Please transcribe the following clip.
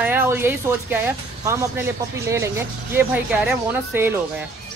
आए हैं और यही सोच के आए हैं हम अपने लिए पपी ले लेंगे। ये भाई कह रहे हैं वो ना सेल हो गए हैं।